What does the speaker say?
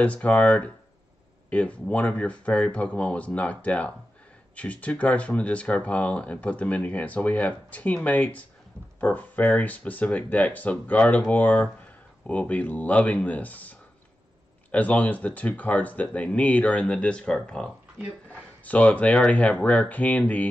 This card if one of your fairy Pokemon was knocked out. Choose 2 cards from the discard pile and put them in your hand. So we have teammates for fairy specific decks. So Gardevoir will be loving this. As long as the 2 cards that they need are in the discard pile. Yep. So if they already have Rare Candy,